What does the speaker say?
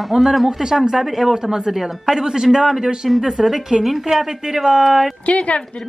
Onlara muhteşem güzel bir ev ortamı hazırlayalım. Hadi Buse'cim devam ediyoruz. Şimdi de sırada Ken'in kıyafetleri var. Ken'in kıyafetleri.